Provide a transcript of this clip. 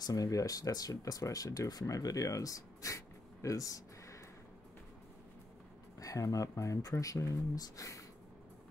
So maybe that's what I should do for my videos, is ham up my impressions.